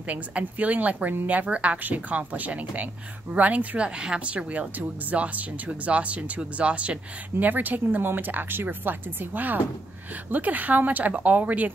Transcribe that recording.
Things and feeling like we're never actually accomplished anything, running through that hamster wheel to exhaustion, to exhaustion, to exhaustion, never taking the moment to actually reflect and say, wow, look at how much I've already